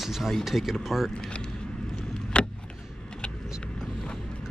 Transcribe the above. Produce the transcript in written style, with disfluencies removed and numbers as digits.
This is how you take it apart.